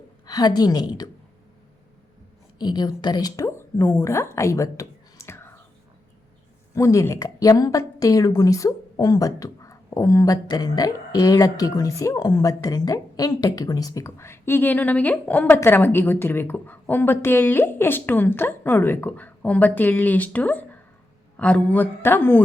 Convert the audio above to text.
15. ಹೀಗೆ ಉತ್ತರ ಎಷ್ಟು? 150. ಮುಂದಿನ ಲೆಕ್ಕ, 87 ಗುಣಿಸು 9. 9ರಿಂದ 7ಕ್ಕೆ ಗುಣಿಸಿ, 9ರಿಂದ 8ಕ್ಕೆ ಗುಣಿಸಬೇಕು. ಈಗೇನು ನಮಗೆ 9ರ ಬಗ್ಗೆ ಗೊತ್ತಿರಬೇಕು. 9 ಏಳಲಿ ಎಷ್ಟು ಅಂತ ನೋಡಬೇಕು. 9 ಏಳಲಿ ಎಷ್ಟು? 63.